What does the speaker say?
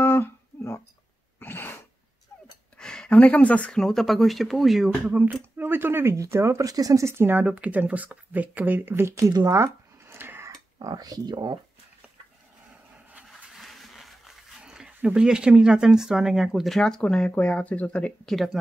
No. Já ho nechám zaschnout a pak ho ještě použiju. Já vám to, no vy to nevidíte, ale prostě jsem si z té nádobky ten vosk vykydla. Ach jo. Dobrý ještě mít na ten stolánek nějakou držátko, ne jako já si to tady kydat na